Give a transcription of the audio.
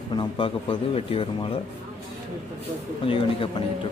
இப்போ நம்ம பார்க்க போகிறது வெட்டி வேர் மாலை. கொஞ்சம் யூனிக்காக பண்ணிக்கிட்டு.